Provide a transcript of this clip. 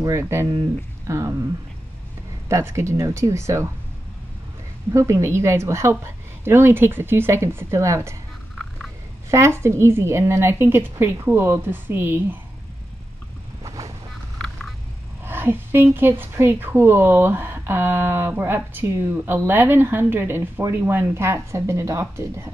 Then that's good to know too. So I'm hoping that you guys will help. It only takes a few seconds to fill out. Fast and easy, and then I think it's pretty cool to see. I think it's pretty cool. We're up to 1,141 cats have been adopted.